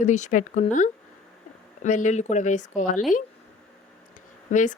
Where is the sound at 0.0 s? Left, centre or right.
Left.